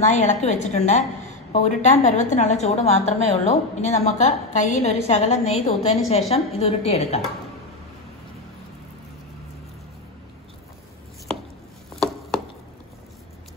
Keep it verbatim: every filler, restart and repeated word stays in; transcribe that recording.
നന്നായി ഇളക്കി വെച്ചിട്ടുണ്ട്. അപ്പോൾ ഉരുട്ടാൻ പരുവത്തിനുള്ള ചൂട് മാത്രമേ ഉള്ളൂ. ഇനി നമുക്ക് കയ്യിലൊരു ശകലം നെയ്യ് തൂത്തതിന് ശേഷം ഇത് ഉരുട്ടിയെടുക്കാം.